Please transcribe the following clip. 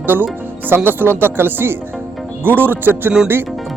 పెద్దలు, సంఘస్థులంతా కలిసి గూడూరు చర్చి నుండి